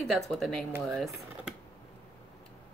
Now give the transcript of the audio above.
That's what the name was.